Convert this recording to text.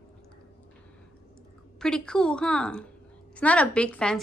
Pretty cool, huh? It's not a big fancy